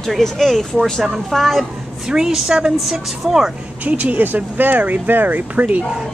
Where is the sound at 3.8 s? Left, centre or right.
Right.